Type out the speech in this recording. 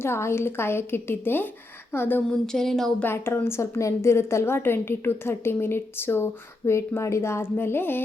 Oil ಕಾಯೋಕ್ಕಿಟ್ಟಿದ್ದೆ. ಅದು ಮುಂಚೆನೇ ನಾವು ಬ್ಯಾಟರ್ ಒಂದು ಸ್ವಲ್ಪ ನೆನೆದಿರುತ್ತಲ್ವ, 20 to 30 minutes wait ಮಾಡಿದಾದಮೇಲೆ.